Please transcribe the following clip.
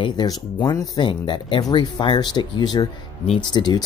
There's one thing that every Firestick user needs to do.